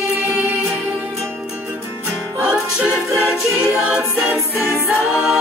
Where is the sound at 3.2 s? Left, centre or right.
Centre.